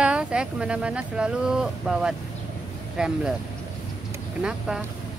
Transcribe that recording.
Saya kemana-mana selalu bawa tumbler. Kenapa?